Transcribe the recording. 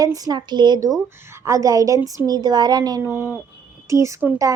నాకు లేదు. ఆ గైడెన్స్ మీ ద్వారా నేను తీసుకుంటాను.